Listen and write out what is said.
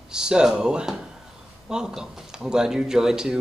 So, welcome. I'm glad you enjoyed to